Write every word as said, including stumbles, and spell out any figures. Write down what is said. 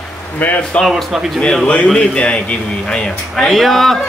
મેં ત્રણ વર્ષમાં આખી જિંદગી મેં રોયું નહીં ત્યાં કર્યું ઈ અહીંયા. અહીંયા.